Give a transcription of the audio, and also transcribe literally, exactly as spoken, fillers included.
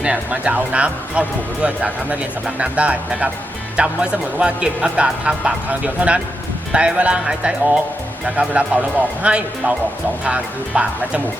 เนี่ยมันจะเอาน้ำเข้าจมูกไปด้วยจะทำให้นักเรียนสำลักน้ำได้นะครับจำไว้เสมอว่าเก็บอากาศทางปากทางเดียวเท่านั้น แต่เวลาหายใจออกนะครับเวลาเป่าลมออกให้เป่าออกสองทางคือปากและจมูก